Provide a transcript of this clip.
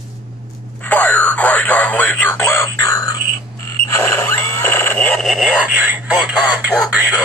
Fire Kryton laser blasters. Launching photon torpedo.